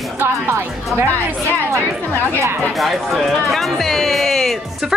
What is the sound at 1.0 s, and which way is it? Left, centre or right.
Speech, left.